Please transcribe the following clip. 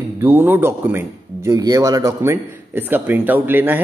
दोनों डॉक्यूमेंट, जो ये वाला डॉक्यूमेंट, इसका प्रिंट आउट लेना है।